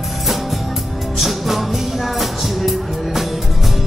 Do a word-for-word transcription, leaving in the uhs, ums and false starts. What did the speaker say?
Przypominać ciebie.